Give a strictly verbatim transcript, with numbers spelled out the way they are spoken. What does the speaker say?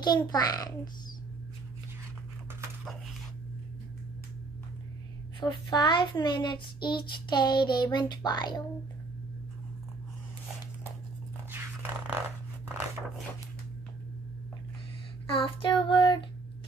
Making plans. For five minutes each day they went wild. Afterward,